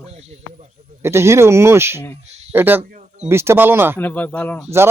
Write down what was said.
এটা হিরো 19। হ্যাঁ। এটা বীজটা ভালো না? মানে ভালো না। যারা।